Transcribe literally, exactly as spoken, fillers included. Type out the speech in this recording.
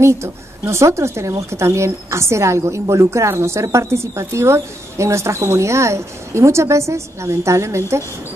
Nosotros tenemos que también hacer algo, involucrarnos, ser participativos en nuestras comunidades. Y muchas veces, lamentablemente,